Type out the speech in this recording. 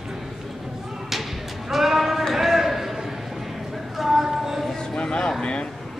Throw that over your head. Swim out, man.